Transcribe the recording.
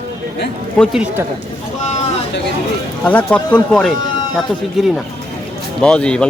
35 টাকা। আচ্ছা, কতক্ষণ পরে, এত শিগগিরই না। বাবাজি মানে।